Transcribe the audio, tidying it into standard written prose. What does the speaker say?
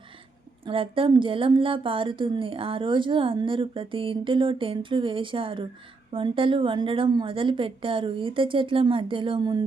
రక్తం జలంలా పారుతుంది. ఆ రోజు అందరూ ప్రతి ఇంటిలో టెంట్లు వేశారు. వంటలు వండడం మొదలు పెట్టారు. ఈత చెట్ల మధ్యలో ముందు.